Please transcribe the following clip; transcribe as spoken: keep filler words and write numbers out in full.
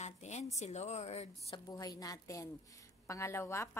Natin si Lord sa buhay natin. Pangalawa,